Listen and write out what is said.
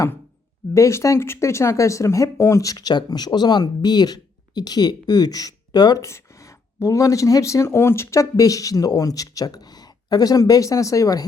5'ten küçükler için arkadaşlarım hep 10 çıkacakmış. O zaman 1, 2, 3, 4. Bunların için hepsinin 10 çıkacak. 5 için de 10 çıkacak. Arkadaşlarım 5 tane sayı var.